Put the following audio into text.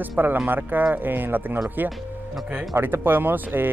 Para la marca en la tecnología. Okay. Ahorita podemos